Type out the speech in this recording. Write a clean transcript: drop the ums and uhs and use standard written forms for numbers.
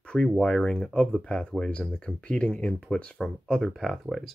pre-wiring of the pathways and the competing inputs from other pathways.